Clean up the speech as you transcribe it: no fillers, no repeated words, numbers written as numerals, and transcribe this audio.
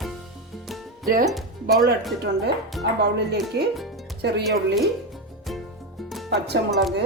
ഒരു ബൗൾ എടുത്തിട്ടുണ്ട്. ആ ബൗളിലേക്ക് ചെറിയ ഉള്ളി, പച്ചമുളക്,